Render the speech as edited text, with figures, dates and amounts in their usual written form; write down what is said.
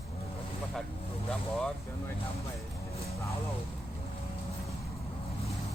เขาสิมาคัดลูกดำออก เดี๋ยวหน่วยทำไว้ให้ลูกสาวเรา